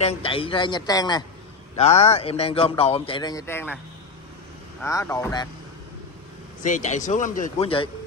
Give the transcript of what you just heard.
Đang chạy ra Nha Trang nè. Đó, em đang gom đồ em chạy ra Nha Trang nè. Đó, đồ đạc. Xe chạy sướng lắm chứ quý anh chị.